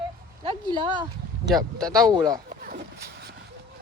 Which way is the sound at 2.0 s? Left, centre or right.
Centre.